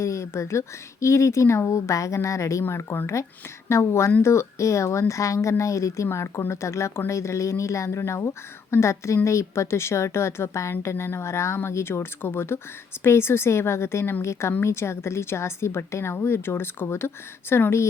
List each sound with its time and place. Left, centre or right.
0.0 s a woman's voice: left